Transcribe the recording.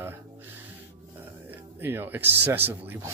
you know, excessively